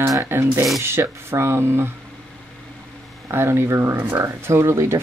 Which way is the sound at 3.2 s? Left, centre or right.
Right.